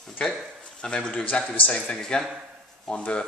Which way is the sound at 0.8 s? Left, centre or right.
Centre.